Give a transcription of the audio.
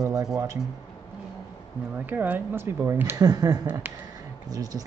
Like watching. Yeah. And you're like, all right, must be boring. Because there's just